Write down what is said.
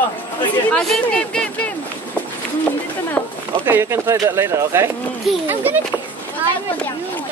Ah, game, game, game, game. Dito na. Okay, you can try that later, okay? I'm gonna.